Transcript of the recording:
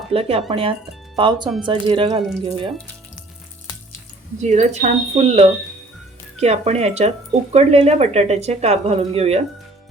आपलं की आपण यात पाव चमचा जिरं घालून घेऊया. जिरं छान फुललं की आपण याच्यात उकडलेल्या बटाट्याचे काप घालून घेऊया.